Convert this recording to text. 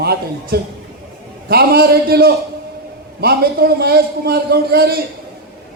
మాట ఇచ్చింది. కామారెడ్డిలో మా మిత్రుడు మహేష్ కుమార్ గౌడ్ గారి.